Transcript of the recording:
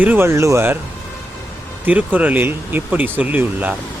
திருவள்ளுவர் திருக்குறளில் இப்படி சொல்லியுள்ளார்.